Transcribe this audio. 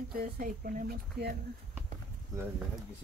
Entonces ahí ponemos tierra.